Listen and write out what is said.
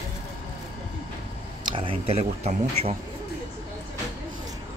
A la gente le gusta mucho.